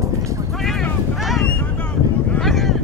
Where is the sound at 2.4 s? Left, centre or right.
Centre.